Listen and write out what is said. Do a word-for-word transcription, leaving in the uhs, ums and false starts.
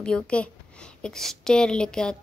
Okay, एक stair लेके आते।